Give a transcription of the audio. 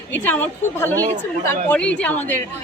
এটা আমার খুব ভালো লেগেছে। এবং তারপরেই যে আমাদের